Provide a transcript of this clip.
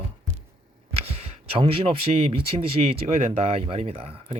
정신없이 미친 듯이 찍어야 된다 이 말입니다.